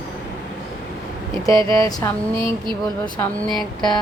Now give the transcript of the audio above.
এটা সামনে কি বলবো, সামনে একটা।